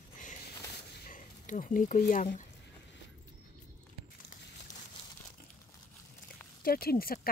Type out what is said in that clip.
ดอกนี้ก็ยัง เจ้าถิ่นสก